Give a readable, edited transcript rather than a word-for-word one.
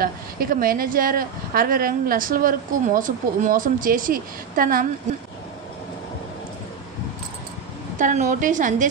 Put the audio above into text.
ఇక మేనేజర్ 62 లక్షల వరకు మోసం చేసి తన నోటీస్ అందే.